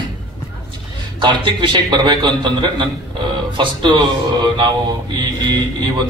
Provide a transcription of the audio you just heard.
ಕಾರ್ತಿಕ್ ವಿಷಯಕ್ಕೆ ಬರಬೇಕು ಅಂತಂದ್ರೆ, ನನ್ ಫಸ್ಟ್ ನಾವು ಈ ಈ ಈ ಒಂದು.